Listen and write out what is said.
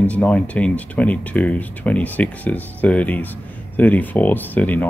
19s, 22s, 26s, 30s, 34s, 39s.